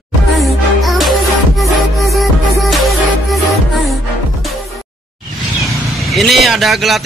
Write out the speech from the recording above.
Ini ada gelatin.